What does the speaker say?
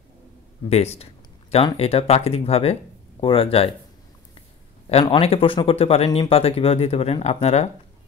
Best, কারণ এটা প্রাকৃতিকভাবে করা যায়। এখন অনেকে প্রশ্ন করতে পারেন নিম পাতা কীভাবে দিতে পারেন। আপনারা